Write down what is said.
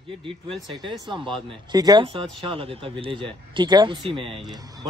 ये D12 sector है इस्लामाबाद में, ठीक है, साथ शाह लदेता विलेज है, ठीक है, उसी में है ये।